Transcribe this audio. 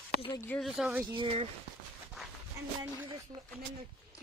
Just like you're just over here, and then you're just, and then like.